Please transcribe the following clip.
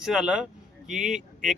झालं की एक.